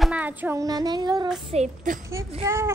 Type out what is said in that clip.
Ma c'ho un anello rossetto. Che bello!